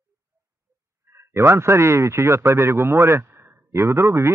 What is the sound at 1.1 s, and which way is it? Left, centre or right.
Speech, right.